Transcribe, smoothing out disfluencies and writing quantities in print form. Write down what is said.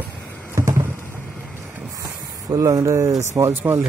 Full ಅಂದರೆ small small.